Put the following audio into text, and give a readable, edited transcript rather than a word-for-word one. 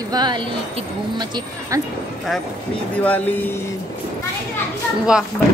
दिवाली की धूम मची। हैप्पी दिवाली। वाह।